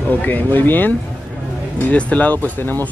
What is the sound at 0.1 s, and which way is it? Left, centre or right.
Speech, left.